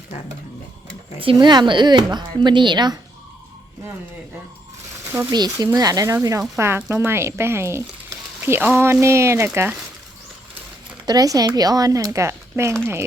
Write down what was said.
กันหั่นแหละ สิเมื่อมื้ออื่นบ่มื้อนี้เนาะ เมื่อนี้เด้อ บ่บีสิเมื่อแล้วเนาะพี่น้องฝากหน่อไม้ไปให้พี่อ้อนแน่แล้วก็ตัวได้ใช้พี่อ้อนหั่นก็แบ่งให้